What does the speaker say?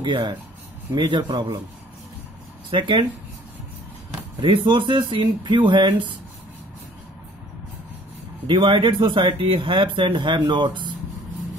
गया है, major problem. Second, resources in few hands, divided society, haves and have nots.